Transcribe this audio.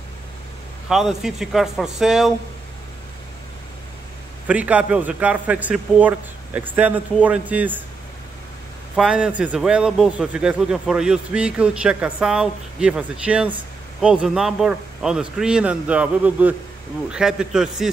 150 cars for sale, free copy of the Carfax report, extended warranties, finance is available. So if you guys looking for a used vehicle, check us out, give us a chance, call the number on the screen, and we will be happy to assist.